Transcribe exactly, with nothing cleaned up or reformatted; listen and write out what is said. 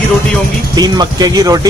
रोटी होंगी, तीन मक्के की रोटी।